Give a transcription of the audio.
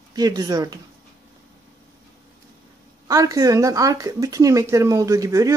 Bir düz ördüm. Arka yönden bütün ilmeklerim olduğu gibi örüyorum.